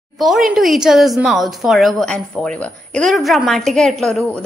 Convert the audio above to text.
Pour into each other's mouth forever and forever. ഇതൊരു dramatic ആയിട്ടുള്ള ഒരു.